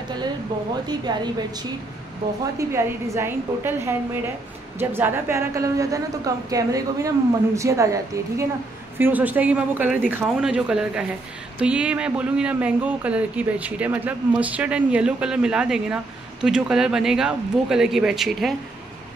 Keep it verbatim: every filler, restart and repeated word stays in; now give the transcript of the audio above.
Colour, बहुत ही प्यारी bedsheet, बहुत ही प्यारी design, total handmade है। जब ज़्यादा प्यारा कलर हो जाता है ना तो कम कैमरे को भी ना मनहूसियत आ जाती है, ठीक है ना। फिर वो सोचता है कि मैं वो कलर दिखाऊँ ना जो कलर का है। तो ये मैं बोलूँगी ना मैंगो कलर की बेडशीट है, मतलब mustard and yellow colour मिला देंगे ना तो जो कलर बनेगा वो कलर की बेडशीट है।